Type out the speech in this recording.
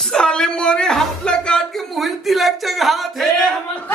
साले मोरे हाथ ला काट के मुहिल तिलक चघात हे। ए, हमर।